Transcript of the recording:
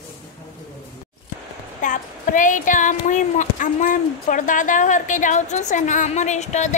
ତାପରେ ଏଇଟା ଆମେ ବଡ଼ଦାଦା ଘରକେ ଯାଉଛୁ, ସେନ ଆମର ଇଷ୍ଟ।